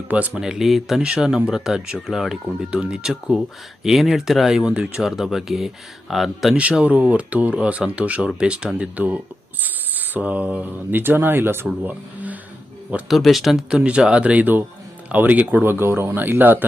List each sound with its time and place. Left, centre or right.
0.1 s speech: centre
0.4 s speech: centre
6.6 s speech: centre
13.1 s speech: centre; by 16.6 s right